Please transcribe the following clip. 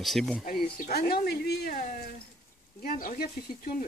C'est bon. Allez, c'est Ah non, mais lui. Regarde, regarde, Fifi tourne.